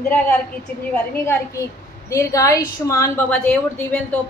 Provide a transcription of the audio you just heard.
ఇందిరా గారికి, చిరంజీవి వరిణి గారికి దీర్ఘాయుష్మాన్ బాబా. దేవుడి దీవెనతో.